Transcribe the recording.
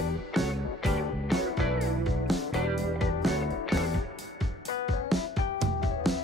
(no speech)